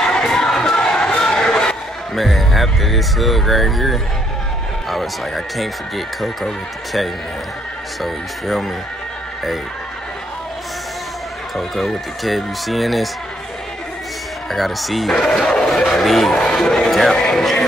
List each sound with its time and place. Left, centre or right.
0.0 s music: centre
2.1 s speech: centre
11.5 s speech: centre
14.5 s speech: centre
15.2 s music: centre
15.9 s speech: centre